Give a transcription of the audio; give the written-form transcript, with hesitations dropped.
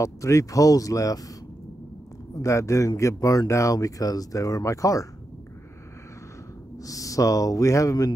Three poles left that didn't get burned down because they were in my car. So we haven't been